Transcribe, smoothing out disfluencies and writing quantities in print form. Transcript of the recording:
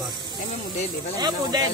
Eme mudede, vala. Mudede.